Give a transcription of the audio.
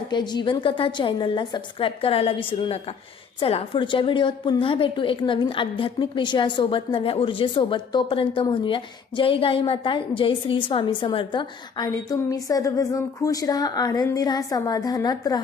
जीवनकथा चॅनलला सबस्क्राईब करायला विसरू नका. चला, पुढच्या व्हिडिओत पुन्हा भेटू एक नवीन आध्यात्मिक विषयासोबत, नव्या ऊर्जेसोबत. तोपर्यंत म्हणूया जय गाई माता, जय श्री स्वामी समर्थ. आणि तुम्ही सर्वजण खुश राहा, आनंदी राहा, समाधानात राहा.